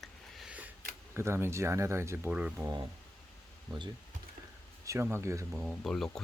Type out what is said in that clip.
그 다음에 이제 안에다 이제 뭐를 뭐지? 실험하기 위해서 뭘 넣고.